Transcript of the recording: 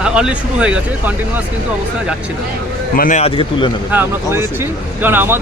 Already শুরু হয়ে গেছে, কন্টিনিউয়াস কিন্তু অবস্থা যাচ্ছে না। মানে আজকে তুলে নেবে? হ্যাঁ, আমরা তুলে দিচ্ছি, কারণ আমাদের।